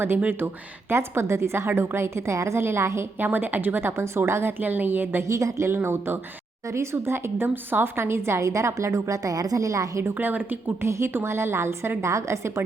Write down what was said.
मध्ये मिळतो त्याच पद्धतीचा हा ढोकळा इथे तयार झालेला आहे. यामध्ये अजिबात आपण सोडा घातलेला नाही आहे, दही घातलेलं नव्हतं, तरीसुद्धा एकदम सॉफ्ट आणि जाळीदार आपला ढोकळा तयार झालेला आहे. ढोकळ्यावरती कुठेही तुम्हाला लालसर डाग असे